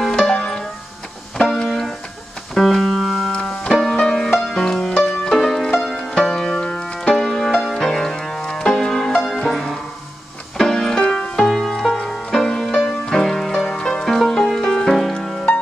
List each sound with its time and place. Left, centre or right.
0.3 s music: centre
3.3 s music: centre
6.6 s music: left
7.1 s music: centre
14.9 s music: centre